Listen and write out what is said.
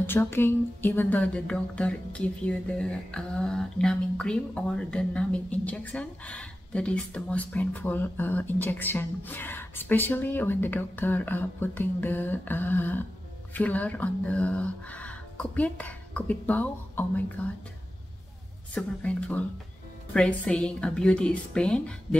Joking, even though the doctor give you the numbing cream or the numbing injection, that is the most painful injection, especially when the doctor putting the filler on the cupid bow. Oh my god, super painful. Phrase saying a beauty is pain.